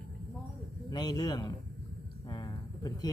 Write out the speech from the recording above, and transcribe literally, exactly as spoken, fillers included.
ໃນເລື່ອງອ່າເພິ່ນເທ.